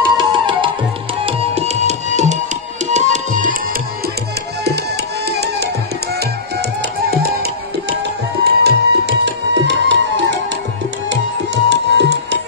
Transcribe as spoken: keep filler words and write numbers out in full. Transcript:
(no speech)